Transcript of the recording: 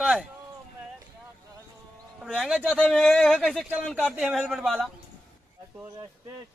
का है? अब रेंगत जाते हैं, कैसे चालान काटते हैं हेलमेट वाला? तो।